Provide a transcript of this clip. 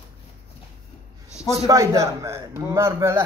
Spider-Man Marvel.